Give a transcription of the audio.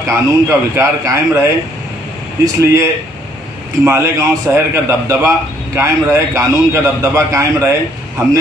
कानून का विकार कायम रहे, इसलिए मालेगांव शहर का दबदबा कायम रहे, कानून का दबदबा कायम रहे। हमने।